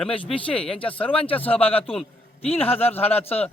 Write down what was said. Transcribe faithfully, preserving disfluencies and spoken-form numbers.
रमेश भिशे यांच्या सर्वांच्या सहभागातून तीन हजार झाडाचं.